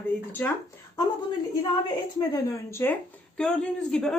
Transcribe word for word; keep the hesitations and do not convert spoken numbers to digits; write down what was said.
Edeceğim. Ama bunu ilave etmeden önce gördüğünüz gibi.